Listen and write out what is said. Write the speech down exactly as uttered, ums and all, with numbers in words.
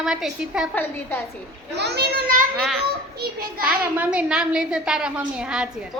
માટે સીતાફળ દીધા છે. મમ્મીનું નામ લીધું ઈ ભેગા. તારા મમ્મી નામ લીધું, તારા મમ્મી હાજર.